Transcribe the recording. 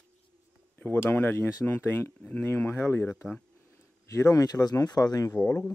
Eu vou dar uma olhadinha se não tem nenhuma realeira, tá? Geralmente elas não fazem invólucro.